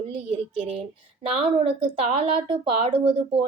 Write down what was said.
சொல்லியிருக்கிறேன். நான் உனக்கு தாலாட்டு பாடுவது போல.